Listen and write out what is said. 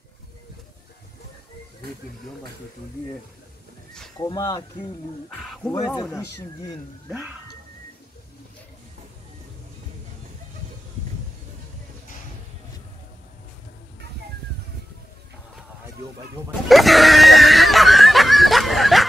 Vipi mjomba, tutulie. Komaa akili uweze kuishi mjini. Da. Jomba, jomba.